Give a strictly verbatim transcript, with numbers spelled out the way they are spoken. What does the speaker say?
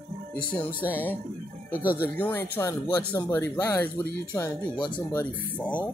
You see what I'm saying? Because if you ain't trying to watch somebody rise, what are you trying to do? Watch somebody fall?